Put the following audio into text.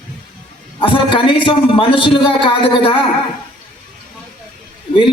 అసలు కనీసం మనుషులుగా కాదు కదా వీళ్ళు.